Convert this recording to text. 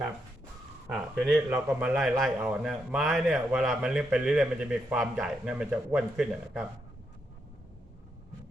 ครับ ทีนี้เราก็มาไล่ไล่เอานะไม้เนี่ยเวลามันเลี้ยงไปเรื่อยๆมันจะมีความใหญ่นะมันจะอ้วนขึ้นนะครับ